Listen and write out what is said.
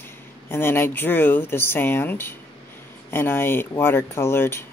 And then I drew the sand and I watercolored.